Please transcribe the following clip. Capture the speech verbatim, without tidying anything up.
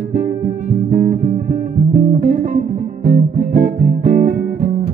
(no speech)